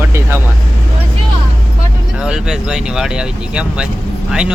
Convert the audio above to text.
પટ્ટી થામાં. અલ્પેશભાઈ ની વાડી આવી ગઈ. કેમ ભાઈ? આઈનો.